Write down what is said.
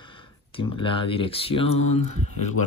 La dirección, el